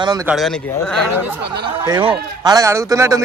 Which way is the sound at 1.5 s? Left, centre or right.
Centre.